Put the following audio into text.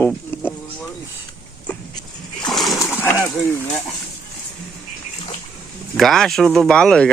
ঘাস তো ভালোই।